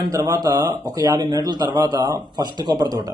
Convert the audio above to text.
తర్వాత ఒక 50 మీటర్ల తర్వాత ఫస్ట్ కొబ్బరి తోట.